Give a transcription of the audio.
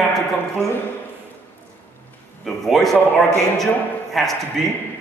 Have to conclude, the voice of Archangel has to be